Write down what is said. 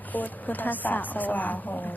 Buddhassa svāhoma.